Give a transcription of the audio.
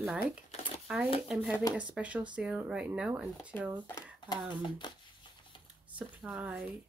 Like, I am having a special sale right now until supply